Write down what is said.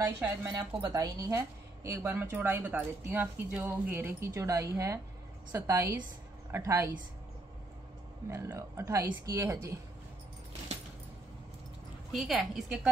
चौड़ाई शायद मैंने आपको बताई नहीं है, एक बार मैं चौड़ाई बता देती हूँ। आपकी जो घेरे की चौड़ाई है 27, 28, मतलब 28 की ये है जी, ठीक है। इसके।